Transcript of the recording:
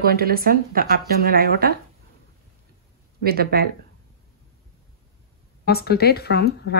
Going to listen the abdominal aorta with the bell. Auscultate from